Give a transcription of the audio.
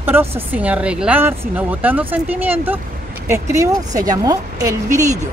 Prosa sin arreglar, sino botando sentimientos, escribo, se llamó El Brillo.